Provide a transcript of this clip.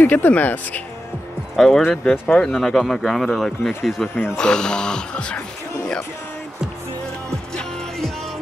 You get the mask. I ordered this part and then I got my grandma to like make these with me and sew them on. Those are, yep.